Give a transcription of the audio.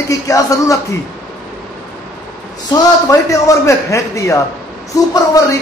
की क्या जरूरत थी? 7 वाइटें ओवर में फेंक दी यार। Super over.